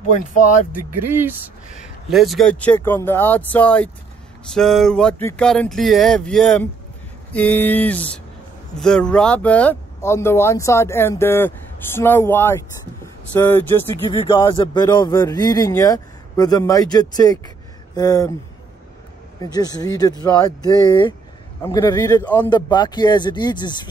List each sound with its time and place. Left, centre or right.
1.1 s speech: centre
19.4 s speech: centre